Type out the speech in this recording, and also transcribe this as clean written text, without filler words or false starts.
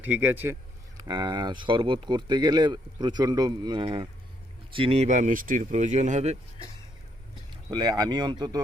ঠিক আছে। শরবত করতে গেলে প্রচণ্ড চিনি বা মিষ্টির প্রয়োজন হবে, ফলে আমি অন্তত।